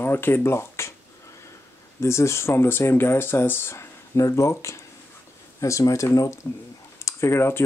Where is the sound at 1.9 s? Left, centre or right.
Left.